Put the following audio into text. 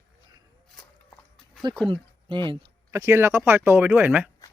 พืชคุมนี่ตะเคียนเราก็พลอยโตไปด้วยเห็นไหม